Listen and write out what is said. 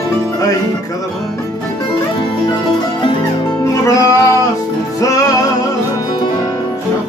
Em cada beijo, num abraço, num desejo.